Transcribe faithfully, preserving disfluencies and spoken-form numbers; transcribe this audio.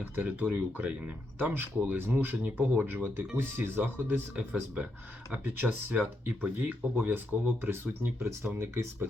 Територій України. Там школи змушені погоджувати усі заходи з Ф С Б, а під час свят і подій обов'язково присутні представники спецслужб.